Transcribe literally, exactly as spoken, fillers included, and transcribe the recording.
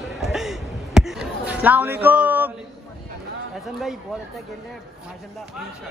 अस्सलाम वालेकुम हसन भाई, बहुत अच्छा खेल रहे हैं माशाअल्लाह।